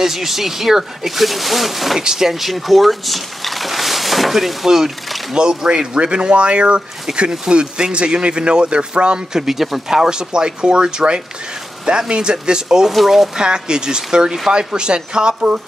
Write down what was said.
As you see here, it could include extension cords. It could include low-grade ribbon wire. It could include things that you don't even know what they're from. Could be different power supply cords, right? That means that this overall package is 35% copper,